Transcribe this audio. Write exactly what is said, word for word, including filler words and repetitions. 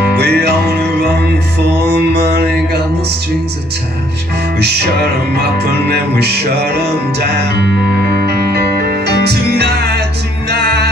We only run for the money, got no strings attached. We shut 'em up and then we shut 'em down. Tonight, tonight.